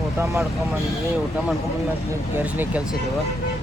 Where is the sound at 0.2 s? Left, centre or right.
Centre.